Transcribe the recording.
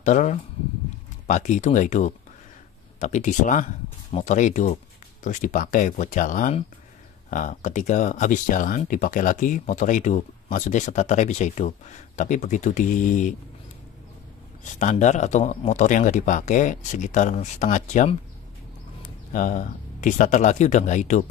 Starter pagi itu nggak hidup, tapi di selah motornya hidup, terus dipakai buat jalan. Nah, ketika habis jalan dipakai lagi motornya hidup, maksudnya starternya bisa hidup. Tapi begitu di standar atau motor yang nggak dipakai sekitar setengah jam, di starter lagi udah nggak hidup.